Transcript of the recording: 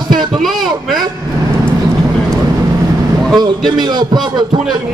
Said the Lord, man. Give me Proverbs 28.